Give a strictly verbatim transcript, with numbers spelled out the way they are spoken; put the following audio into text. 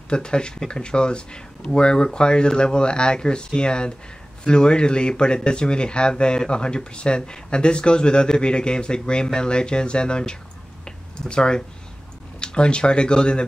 the touchscreen controls, where it requires a level of accuracy and fluidity, but it doesn't really have it a hundred percent. And this goes with other Vita games like Rayman Legends and Unch- I'm sorry, Uncharted Golden.